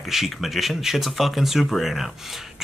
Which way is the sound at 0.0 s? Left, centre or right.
Centre.